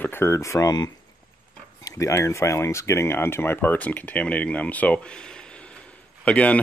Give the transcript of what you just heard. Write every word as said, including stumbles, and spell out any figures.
Occurred from the iron filings getting onto my parts and contaminating them. So again,